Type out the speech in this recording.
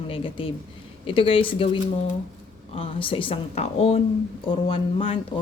Negative. Ito guys, gawin mo sa isang taon or one month or